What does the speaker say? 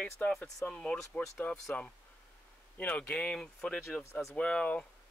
Stuff. It's some motorsport stuff, some, you know, game footage as well.